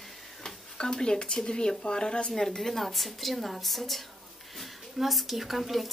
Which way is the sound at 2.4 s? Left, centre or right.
Centre.